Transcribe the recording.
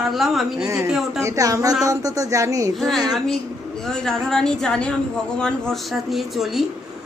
পারলাম আমি নিজেকে ওটা এটা আমরা তো অন্তত জানি। হ্যাঁ, আমি ওই রাধারানী জানে, আমি ভগবান ভরসা নিয়ে চলি।